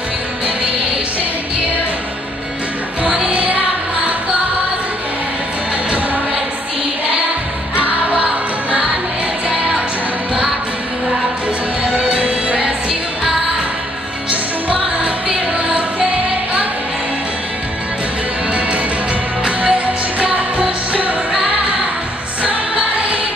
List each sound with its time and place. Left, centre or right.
7.7 s music: right
12.0 s music: right
14.3 s music: right
19.4 s music: right